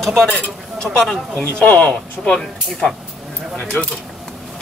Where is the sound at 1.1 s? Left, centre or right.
Left.